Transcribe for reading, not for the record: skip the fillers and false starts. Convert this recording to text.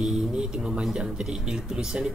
Ini dia memanjang. Jadi bila tulisan ni